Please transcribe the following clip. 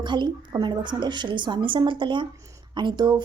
खाली कमेंट बॉक्समध्ये श्री स्वामी समर्थ लिहा आणि तो.